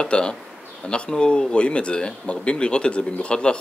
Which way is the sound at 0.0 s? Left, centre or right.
Centre.